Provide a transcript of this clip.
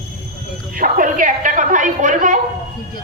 সকলকে একটা কথাই বলবো।